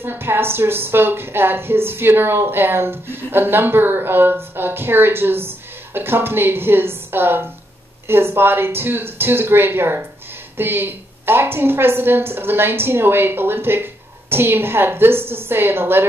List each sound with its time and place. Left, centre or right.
0.0 s a woman's voice: right